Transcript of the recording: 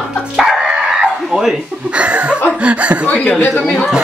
Oj! Oj, nu blev de ihop.